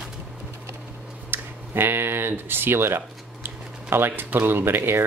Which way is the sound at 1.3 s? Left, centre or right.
Right.